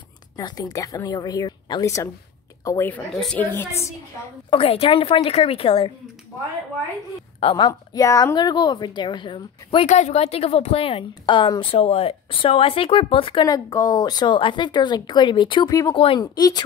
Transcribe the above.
Nothing definitely over here. At least I'm away from those idiots. Okay, time to find the Kirby killer. Why? I'm gonna go over there with him. Wait, guys, we gotta think of a plan. So what? So I think we're both gonna go. So I think there's like going to be two people going each.